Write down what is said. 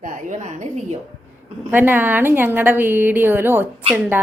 ഇവനാണ് റിയോ. ഇവനാണ് ഞങ്ങളുടെ വീഡിയോയിൽ ഒച്ചുണ്ടാ.